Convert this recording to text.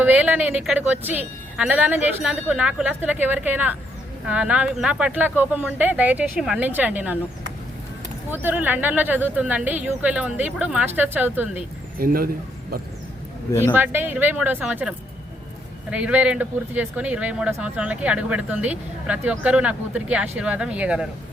ఒకవేళ నేను ఇక్కడికి వచ్చి అన్నదానం చేసినందుకు నా కులస్తులకు ఎవరికైనా నా పట్ల కోపం ఉంటే దయచేసి మన్నించండి నన్ను. కూతురు లండన్లో చదువుతుందండి, యూకేలో ఉంది, ఇప్పుడు మాస్టర్స్ చదువుతుంది. ఎన్నోది? ఈ బర్త్డే 23వ సంవత్సరం, 22 పూర్తి చేసుకుని 23వ సంవత్సరంలోకి అడుగు పెడుతుంది. ప్రతి ఒక్కరూ నా కూతురికి ఆశీర్వాదం ఇవ్వగలరు.